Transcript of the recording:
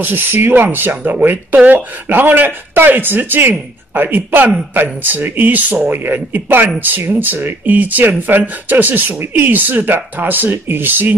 是虚妄想的为多。然后呢，带质境啊，一半本质依所缘，一半情执依见分，这是属于意识的，它是以心。